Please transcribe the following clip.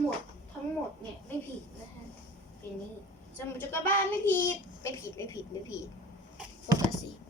หมดทั้งหมดเนี่ยไม่ผิดนะฮะเป็นนี่สมุดจดการบ้านไม่ผิด ไม่ผิด ไม่ผิด ไม่ผิด โฟกัสสิ